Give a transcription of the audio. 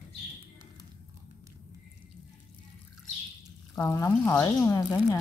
Còn nóng hổi luôn nha cả nhà.